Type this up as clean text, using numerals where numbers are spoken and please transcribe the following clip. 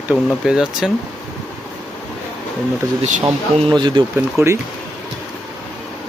একটা ওড়না পেয়ে যাচ্ছেন। ওড়নাটা যদি সম্পূর্ণ ওপেন করি।